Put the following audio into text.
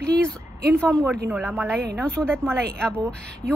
Please inform गरिदिनु होला मलाई, होइन, सो that मलाई अब यो।